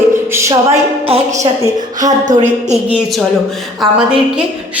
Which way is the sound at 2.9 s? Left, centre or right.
Centre.